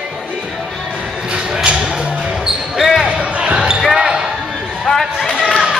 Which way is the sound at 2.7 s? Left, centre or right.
Centre.